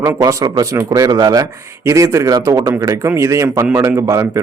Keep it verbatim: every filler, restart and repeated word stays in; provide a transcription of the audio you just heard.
Cholesterol பிரச்சனை குறையிறதால இதயத்திற்கு ரத்த ஓட்டம் கிடைக்கும். இதயம் பன்மடங்கு பலம் பெறும்.